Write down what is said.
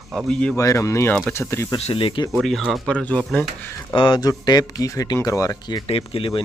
अब ये वायर हमने यहाँ पर छतरी पर से लेके और यहाँ पर जो अपने जो टेप की फिटिंग करवा रखी है, टेप के लिए भाई।